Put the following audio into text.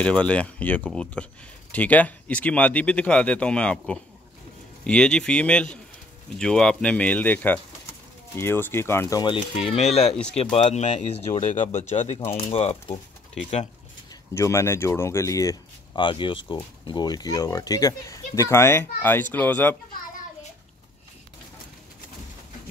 मेरे वाले हैं ये कबूतर, ठीक है। इसकी मादी भी दिखा देता हूँ मैं आपको। ये जी फीमेल, जो आपने मेल देखा, ये उसकी कांटों वाली फीमेल है। इसके बाद मैं इस जोड़े का बच्चा दिखाऊंगा आपको, ठीक है, जो मैंने जोड़ों के लिए आगे उसको गोल किया हुआ, ठीक है। दिखाएं, eyes close up.